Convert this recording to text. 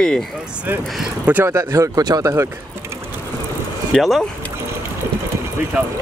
That's it. Watch out with that hook, watch out with that hook. Yellow? Big color.